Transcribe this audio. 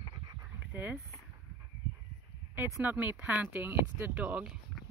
Like this. It's not me panting, it's the dog.